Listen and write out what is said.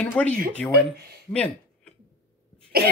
What are you doing? Min.